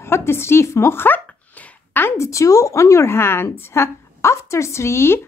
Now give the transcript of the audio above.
حط 3 في مخك and 2 on your hand. ها، after 3.